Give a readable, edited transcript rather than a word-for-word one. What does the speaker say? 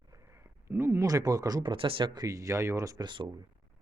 Ну, може, й покажу процес, як я його розпресовую.